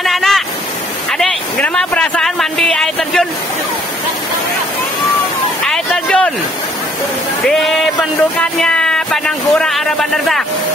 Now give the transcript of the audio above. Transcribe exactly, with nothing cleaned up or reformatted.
Anak-anak, adik, kenapa perasaan mandi air terjun? Air terjun di bendungannya Padang Kura arah Bandarta.